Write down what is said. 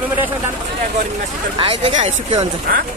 आइदिएकै आइसक्यो हुन्छ।